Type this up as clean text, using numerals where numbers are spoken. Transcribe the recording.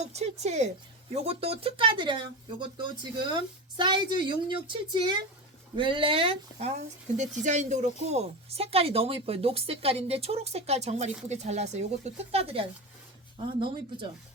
77 요것도 특가 드려요. 요것도 지금 사이즈 6677 웰렌. 아, 근데 디자인도 그렇고 색깔이 너무 이뻐요. 녹색깔인데 초록 색깔 정말 이쁘게 잘 나왔어요. 요것도 특가 드려요. 아, 너무 이쁘죠?